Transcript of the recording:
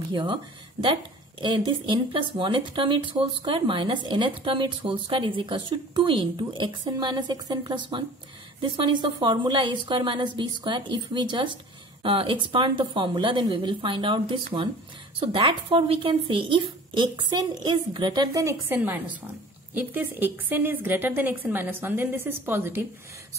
Here that this n plus 1th term its whole square minus nth term its whole square is equals to 2 into xn minus xn plus 1. This one is the formula a square minus b square. If we just expand the formula, then we will find out this one. So that for we can say if xn is greater than xn minus 1, if this xn is greater than xn minus 1, then this is positive.